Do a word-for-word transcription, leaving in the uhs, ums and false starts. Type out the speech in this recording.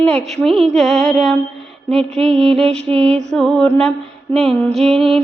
லக்ஷ்மிகரம் நெற்றியிலே ஸ்ரீசூர்ணம் நெஞ்சினில்.